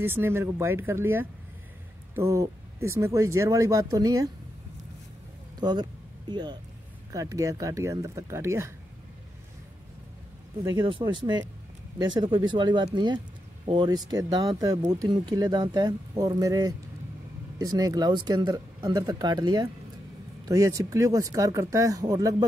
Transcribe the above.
इसने मेरे को बाइट कर लिया, तो इसमें कोई जहर वाली बात तो नहीं है। तो अगर या काट गया, काट गया, अंदर तक काट गया। तो देखिए दोस्तों, इसमें वैसे तो कोई विष वाली बात नहीं है। और इसके दांत बहुत ही नुकीले दांत हैं और मेरे इसने ग्लव्स के अंदर अंदर तक काट लिया। तो ये छिपकलियों का शिकार करता है और लगभग।